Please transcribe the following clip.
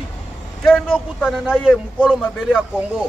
Kende okutana na ye, mokolo mabele ya Congo.